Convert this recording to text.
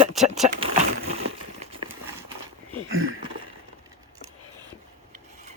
Cha, cha.